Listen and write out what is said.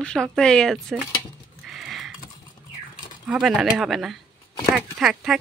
শক্ত হয়ে গেছে। হবে না রে, হবে না, থাক থাক থাক।